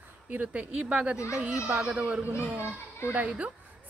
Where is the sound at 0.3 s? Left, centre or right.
Right.